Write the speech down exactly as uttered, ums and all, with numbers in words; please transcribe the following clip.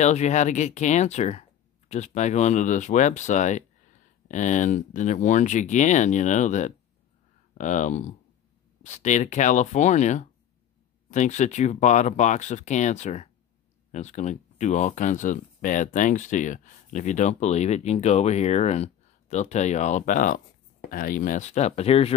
Tells you how to get cancer just by going to this website. And then it warns you again, you know, that um, state of California thinks that you've bought a box of cancer. And it's gonna do all kinds of bad things to you. And if you don't believe it, you can go over here and they'll tell you all about how you messed up. But here's your